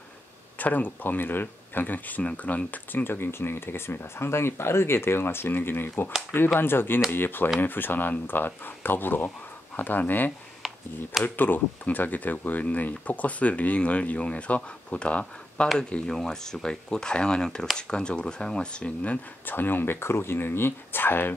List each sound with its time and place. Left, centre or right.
0.6 s speech: left
19.4 s speech: left